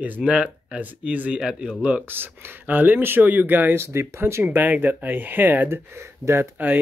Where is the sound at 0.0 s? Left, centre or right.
Centre.